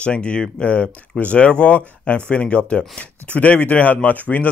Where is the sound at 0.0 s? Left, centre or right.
Left.